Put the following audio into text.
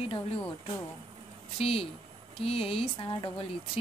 TWO 2 3 THREE 3।